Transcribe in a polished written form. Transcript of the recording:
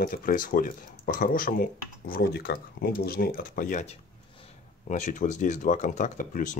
Это происходит? По-хорошему, вроде как, мы должны отпаять. Значит, вот здесь два контакта, плюс.